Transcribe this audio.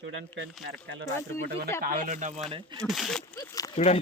చూడండి ఫ్రెండ్స్, మిరపకాయలు రాత్రిపూట కూడా కావలి ఉన్నాము అని. చూడండి.